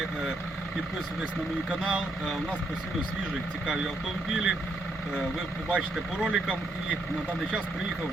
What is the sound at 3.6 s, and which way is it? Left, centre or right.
Speech, centre.